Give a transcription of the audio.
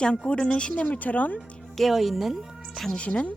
않고 흐르는 시냇물처럼 깨어있는 당신은.